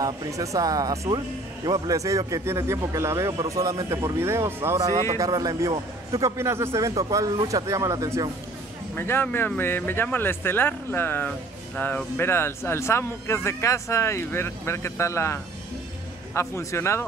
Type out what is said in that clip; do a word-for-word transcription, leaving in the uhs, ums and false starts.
Princesa Azul. Y bueno, le decía yo que tiene tiempo que la veo, pero solamente por videos. Ahora sí. Va a tocar verla en vivo. ¿Tú qué opinas de este evento? ¿Cuál lucha te llama la atención? Me llama, me, me llama la estelar, la, la, ver al, al Samu, que es de casa, y ver, ver qué tal ha, ha funcionado.